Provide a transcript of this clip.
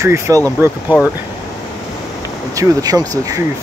Tree fell and broke apart, and two of the trunks of the tree